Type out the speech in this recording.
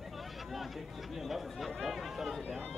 Long kick to Ian Lovren. Lovren settles it down.